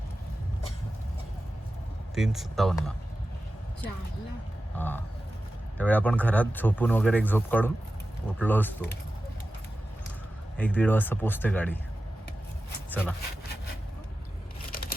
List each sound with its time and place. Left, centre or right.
2.1 s speech: centre
4.8 s speech: centre
10.6 s speech: centre
12.9 s speech: centre
14.7 s a sound: left